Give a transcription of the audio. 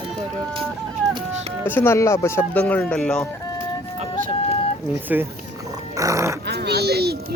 പക്ഷെ നല്ല അപശബ്ദങ്ങളുണ്ടല്ലോ. അപശബ്ദം. മീൻസ്. ആ, അതെ.